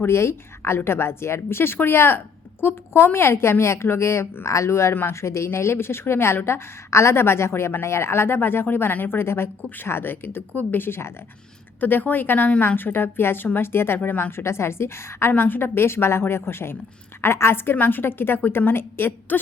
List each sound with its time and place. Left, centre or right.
0.1 s a woman's voice: left
9.6 s a woman's voice: left
9.8 s a woman's voice: left
11.8 s a woman's voice: left
15.3 s a woman's voice: left